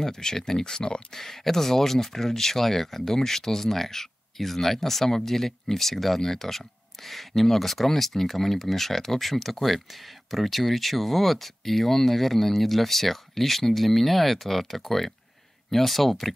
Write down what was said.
Отвечать на них снова. Это заложено в природе человека — думать, что знаешь. И знать на самом деле не всегда одно и то же. Немного скромности никому не помешает. В общем, такой противоречивый вывод, и он, наверное, не для всех. Лично для меня это такой не особо